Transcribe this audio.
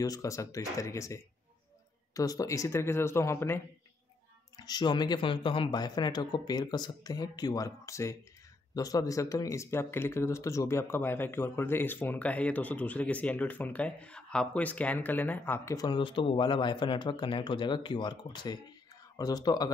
Use कर सकते हो इस तरीके से। तो दोस्तों इसी तरीके से दोस्तों हम अपने Xiaomi के फ़ोन तो हम वाईफाई नेटवर्क को पेयर कर सकते हैं QR code से। दोस्तों आप देख सकते हो इस पर आप क्लिक करके दोस्तों जो भी आपका wifi QR code है इस फ़ोन का है या दोस्तों दूसरे किसी एंड्रॉइड फ़ोन का है, आपको स्कैन कर लेना है। आपके फ़ोन में दोस्तों वो वाला wifi network connect हो जाएगा QR code से। और दोस्तों अगर